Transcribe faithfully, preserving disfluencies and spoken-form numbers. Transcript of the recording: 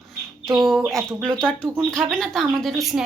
তো এতগুলো তো আর টুকুন খাবে না, তো আমাদেরও স্ন্যাক্স।